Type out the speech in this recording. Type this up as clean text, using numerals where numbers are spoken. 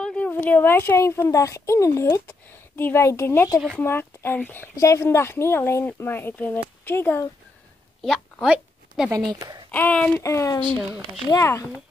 Nieuwe video. Wij zijn vandaag in een hut die wij er net hebben gemaakt. En we zijn vandaag niet alleen, maar ik ben met Chigo. Ja, hoi, daar ben ik. En Zo, ja.